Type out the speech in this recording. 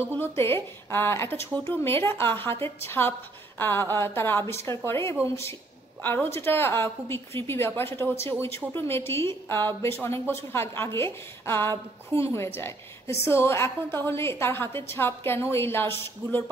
গুলোতে একটা ছোট মেয়ের হাতের ছাপ তারা আবিষ্কার করে এবং আরও যেটা খুবই ক্রিপি ব্যাপার সেটা হচ্ছে ওই ছোট মেয়েটি বেশ অনেক বছর আগে খুন হয়ে যায়। সো এখন তাহলে তার হাতের ছাপ কেন এই লাশগুলোর